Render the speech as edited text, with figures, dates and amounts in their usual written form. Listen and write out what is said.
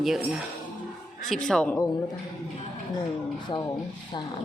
เยอะนะ12 องค์หรือเปล่า หนึ่งสองสาม